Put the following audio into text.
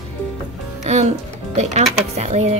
But I'll fix that later.